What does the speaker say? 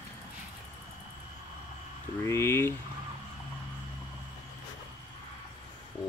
3,